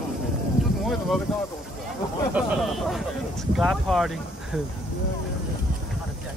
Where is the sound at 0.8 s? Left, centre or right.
Centre.